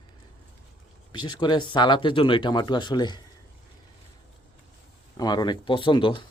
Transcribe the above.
বিশেষ করে সালাতের জন্য এই টমেটো আসলে আমার অনেক পছন্দ।